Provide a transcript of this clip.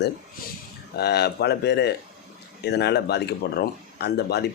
பல பேர் இதனால் பாதிக்கப்படுறோம். அந்த பாதிப்பு.